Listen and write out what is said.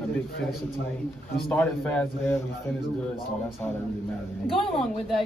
A big finishing team. We started fast today and we finished good, so that's all that really matters. Going along with that,